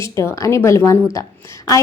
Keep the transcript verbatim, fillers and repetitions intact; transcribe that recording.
आणि बलवान होता.